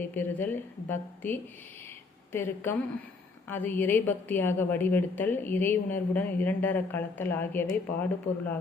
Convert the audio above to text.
பெறுதல், பக்திப் பெருக்கம், அது இறை பக்தியாக வடிவெடுத்தல், இறை உணர்வுடன் இரண்டறக் கலத்தல் ஆகியவை பாடுபொருளாக.